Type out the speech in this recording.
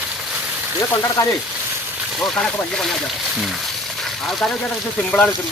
ഇതിനെ കൊണ്ടെടുക്കാനേ നോക്കാനൊക്കെ വലിയ പണിയാ ചേട്ടാ. ആൾക്കാരെ വിചാരിച്ചത് സിമ്പിളാണ്.